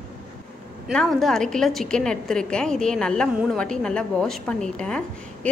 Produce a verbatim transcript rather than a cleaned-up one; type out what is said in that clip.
நான் வந்து அரை கிலோ சிக்கன் எடுத்திருக்கேன். இதையே நல்லா மூணு வாட்டி நல்லா வாஷ் பண்ணிட்டேன்.